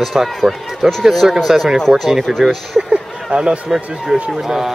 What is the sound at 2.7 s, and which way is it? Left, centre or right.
Speech, right.